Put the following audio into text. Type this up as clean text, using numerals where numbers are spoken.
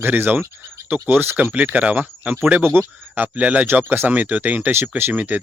घरी जाऊन तो कोर्स कंप्लीट करावा आणि पुढे बघू आपल्याला जॉब कसा मिळतो, ते इंटर्नशिप कशी मिळते.